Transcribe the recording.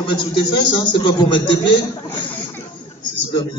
Mettre sous tes fesses, hein, c'est pas pour mettre tes pieds. C'est super mignon.